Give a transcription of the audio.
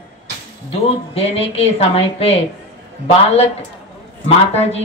दूध देने के समय पे बालक माताजी।